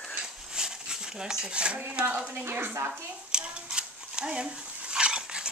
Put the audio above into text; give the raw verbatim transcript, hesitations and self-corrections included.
Can I sit down? Are you not opening your stocking? I am.